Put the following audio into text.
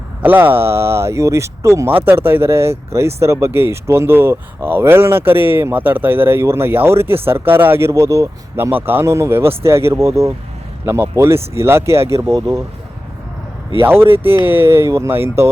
ಅಲ್ಲ, ಇವರು ಇಷ್ಟು ಮಾತಾಡ್ತಾ ಇದ್ದಾರೆ, ಕ್ರೈಸ್ತರ ಬಗ್ಗೆ ಇಷ್ಟೊಂದು ಅವಹೇಳನಕಾರಿ ಮಾತಾಡ್ತಾ ಇದ್ದಾರೆ. ಇವ್ರನ್ನ ಯಾವ ರೀತಿ ಸರ್ಕಾರ ಆಗಿರ್ಬೋದು, ನಮ್ಮ ಕಾನೂನು ವ್ಯವಸ್ಥೆ ಆಗಿರ್ಬೋದು, ನಮ್ಮ ಪೊಲೀಸ್ ಇಲಾಖೆ ಆಗಿರ್ಬೋದು, ಯಾವ ರೀತಿ ಇವ್ರನ್ನ ಇಂಥವ್ರನ್ನ.